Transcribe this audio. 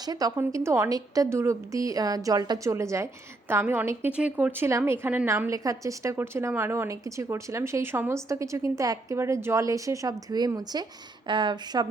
তখন কিন্তু অনেকটা দূর অবধি জলটা চলে যায়। তা আমি অনেক কিছুই করছিলাম, এখানে নাম লেখার চেষ্টা করছিলাম, আরও অনেক কিছু করছিলাম। সেই সমস্ত কিছু কিন্তু একেবারে জল এসে সব ধুয়ে মুছে সব।